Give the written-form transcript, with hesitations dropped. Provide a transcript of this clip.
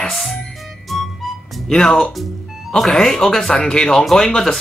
S，然後 OK，我嘅神奇糖果應該就。